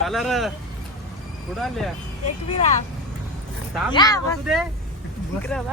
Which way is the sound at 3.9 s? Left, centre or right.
Centre.